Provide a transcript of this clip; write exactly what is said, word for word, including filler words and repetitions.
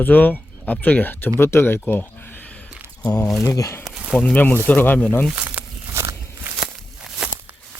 저 앞쪽에 전봇대가 있고, 어, 여기 본 매물로 들어가면은.